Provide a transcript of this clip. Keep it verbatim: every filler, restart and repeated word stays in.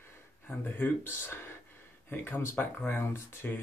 and the hoops, and it comes back round to